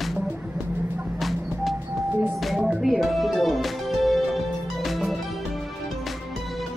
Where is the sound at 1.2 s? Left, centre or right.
Centre.